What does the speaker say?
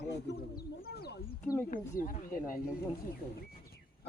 Kimi kimchi tena, no kimchi.